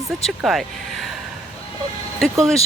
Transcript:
Зачекай. Ти коли